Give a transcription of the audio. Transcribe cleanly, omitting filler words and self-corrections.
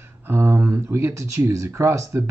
We get to choose across the